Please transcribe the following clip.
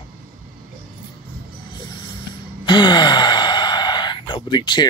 Nobody cares.